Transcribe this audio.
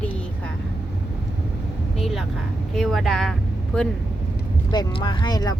ดีค่ะ นี่แหละค่ะ เทวดาเพิ่น แบ่งมาให้เรา